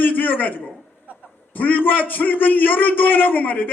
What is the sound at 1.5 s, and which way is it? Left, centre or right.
A man's voice, left.